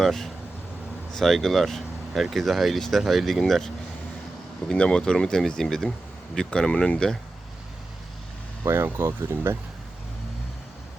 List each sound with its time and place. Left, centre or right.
0.0 s speech: centre
4.7 s speech: centre
8.6 s speech: right